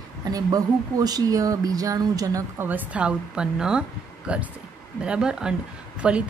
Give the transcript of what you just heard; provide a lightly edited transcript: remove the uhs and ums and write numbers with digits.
અને બહુકોષીય બીજાણુજનક અવસ્થા ઉત્પન્ન કરશે, બરાબર? ફલિત.